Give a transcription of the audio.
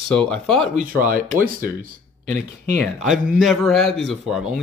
So I thought we'd try oysters in a can. I've never had these before. I've only